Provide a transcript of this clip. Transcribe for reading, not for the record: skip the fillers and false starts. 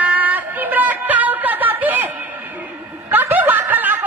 तिम्रो टाउको जति कति वाक्क।